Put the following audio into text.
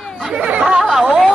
ဢူဝ်ႈ